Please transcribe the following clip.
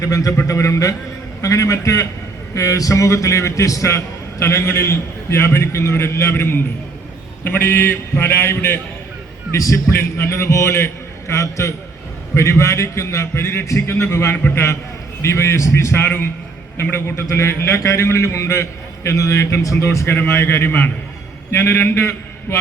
ബന്ധപ്പെട്ടവരുണ്ട്. അങ്ങനെ മറ്റ് സമൂഹത്തിലെ വ്യത്യസ്ത തലങ്ങളിൽ വ്യാപരിക്കുന്നവരെല്ലാവരുമുണ്ട്. നമ്മുടെ ഈ പാലായുടെ ഡിസിപ്ലിൻ നല്ലതുപോലെ കാത്ത് പരിപാലിക്കുന്ന, പരിരക്ഷിക്കുന്ന ബഹുമാനപ്പെട്ട DYSP സാറും നമ്മുടെ കൂട്ടത്തിലെ എല്ലാ കാര്യങ്ങളിലുമുണ്ട് എന്നത് ഏറ്റവും സന്തോഷകരമായ കാര്യമാണ്. ഞാൻ രണ്ട്